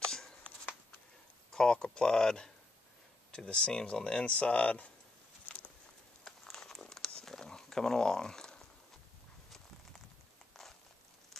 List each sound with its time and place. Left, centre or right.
0.1 s a sound: centre
1.5 s speech: centre
6.2 s crumpling: centre